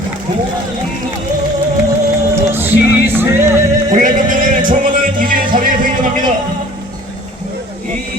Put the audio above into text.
우리 병들의 총원은 이제 자리에서 일어납니다.